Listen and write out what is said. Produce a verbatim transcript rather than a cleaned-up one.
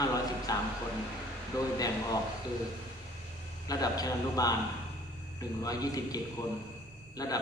ห้าร้อยสิบสาม คน โดยแบ่งออกคือ ระดับชั้นอนุบาล หนึ่งร้อยยี่สิบเจ็ด คน ระดับ